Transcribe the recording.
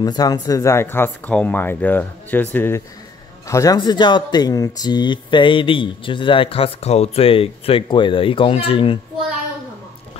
我们上次在 Costco 买的，就是好像是叫顶级菲力，就是在 Costco 最最贵的，1公斤。锅要用什么？